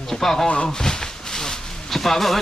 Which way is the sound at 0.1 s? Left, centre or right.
Centre.